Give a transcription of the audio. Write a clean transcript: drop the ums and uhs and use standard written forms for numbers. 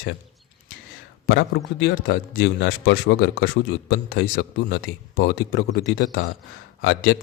છે. પરાપ્રકૃતિ અર્થાત જીવના સ્પર્શ વગર કશું જ ઉત્પન્ન થઈ શકતું નથી. ભૌતિક પ્રકૃતિ તથા આધ્યાત્મિક.